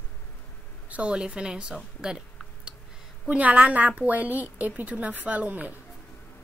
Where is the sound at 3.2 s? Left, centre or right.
Centre.